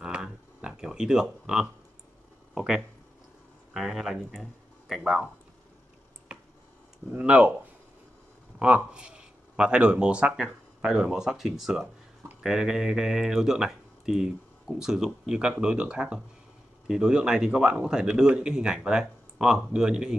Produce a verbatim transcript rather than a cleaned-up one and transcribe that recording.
Đấy, là kiểu ý tưởng đó. Ok. Đấy, hay là những cái cảnh báo. No. Đúng không? Và thay đổi màu sắc nha, thay đổi màu sắc, chỉnh sửa cái, cái, cái đối tượng này thì cũng sử dụng như các đối tượng khác thôi. Thì đối tượng này thì các bạn cũng có thể đưa những cái hình ảnh vào đây, đúng không? Đưa những cái hình.